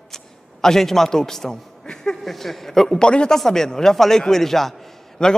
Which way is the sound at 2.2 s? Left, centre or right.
Centre.